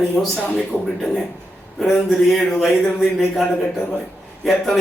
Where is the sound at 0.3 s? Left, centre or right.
Left.